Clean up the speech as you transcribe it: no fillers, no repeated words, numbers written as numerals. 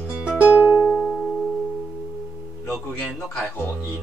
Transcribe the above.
6弦の開放 E。